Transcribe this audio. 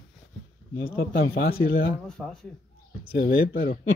No está tan fácil, ¿verdad? No, no es fácil. Se ve, pero...